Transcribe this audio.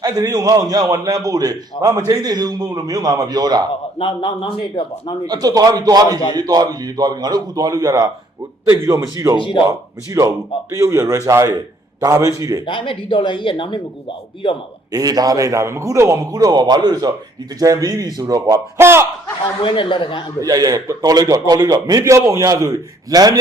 အဲ့သတင်းကိုငါ့ကိုညကလှမ်းပို့တယ်ငါမချိန်းသေးသေးဘူးမလို့မင်းငါမပြောတာ။ ဟုတ်နောက်နောက်နောက်နေ့အတွက်ပေါ့နောက်နေ့ အဲ့တော့သွားပြီသွားပြီလေသွားပြီလေသွားပြီငါတို့အခုသွားလို့ရတာဟိုတိတ်ပြီးတော့မရှိတော့ဘူးကွာမရှိတော့ဘူးတရုတ်ရယ်ရုရှားရယ်ဒါပဲရှိတယ်။ ဒါပေမဲ့ဒီတော်လှန်ရေးကနောက်နှစ်မကူပါဘူးပြီးတော့မှာပါ။ အေးဒါပဲဒါပဲမကူတော့ပါမကူတော့ပါဘာလို့လဲဆိုတော့ဒီသင်္ကြန်ပြီးပြီဆိုတော့ကွာဟာ။ အောင်ပွဲနဲ့လက်တကမ်းအလို့ ရရတော်လိုက်တော့တော်လိုက်တော့မင်းပြောပုံရဆိုလမ်း။